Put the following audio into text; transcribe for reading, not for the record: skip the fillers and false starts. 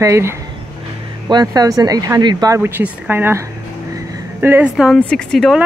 Paid 1,800 baht, which is kind of less than $60.